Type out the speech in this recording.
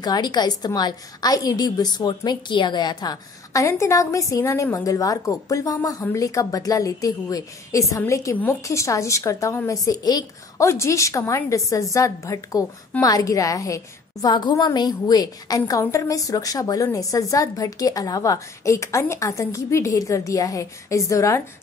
गाड़ी का इस्तेमाल आईईडी विस्फोट में किया गया था। अनंतनाग में सेना ने मंगलवार को पुलवामा हमले का बदला लेते हुए इस हमले के मुख्य साजिशकर्ताओं में से एक और जैश कमांडर सज्जाद भट्ट को मार गिराया है। वाघोमा में हुए एनकाउंटर में सुरक्षा बलों ने सज्जाद भट्ट के अलावा एक अन्य आतंकी भी ढेर कर दिया है। इस दौरान।